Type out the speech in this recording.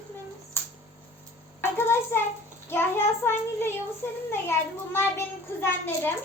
Arkadaşlar, Yahya Sangil ile Yavuz Selim de geldi. Bunlar benim kuzenlerim.